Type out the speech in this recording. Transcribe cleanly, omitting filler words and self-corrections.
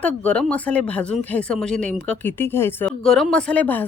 तर गरम मसाले भाजून घ्यायचं म्हणजे नेमकं किती घ्यायचं? गरम मसाले.